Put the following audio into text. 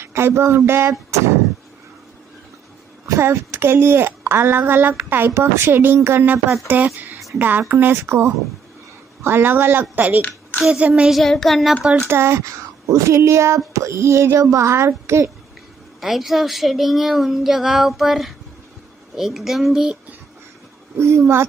Type of depth fifth के लिए अलग अलग type of shading करने पड़ते हैं। डार्कनेस को अलग अलग तरीके से मेजर करना पड़ता है। उसीलिए आप ये जो बाहर के types of shading है उन जगहों पर एकदम भी मत।